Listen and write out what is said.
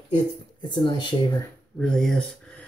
It's a nice shaver, really is.